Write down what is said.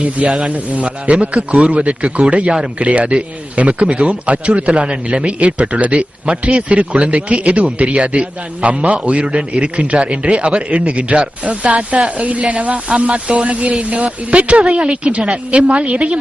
எமக்கு கூறுவதற்கு கூட யாரும் கிடையாது. எமக்கு மிகவும் அச்சுறுத்தலான நிலைமை ஏற்பட்டுள்ளது. மற்றைய சிறு குழந்தைக்கு எதுவும் தெரியாது. அம்மா உயிருடன் இருக்கின்றார் என்றே அவர் எண்ணுகின்றார். பெற்றோரை அழைக்கின்றனர். எம்மால் எதையும்